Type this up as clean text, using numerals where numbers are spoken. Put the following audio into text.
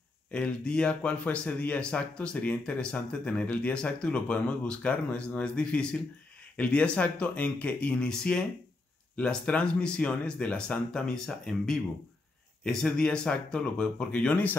El día, ¿cuál fue ese día exacto? Sería interesante tener el día exacto y lo podemos buscar, no es difícil. El día exacto en que inicié las transmisiones de la Santa Misa en vivo. Ese día exacto lo puedo, porque yo ni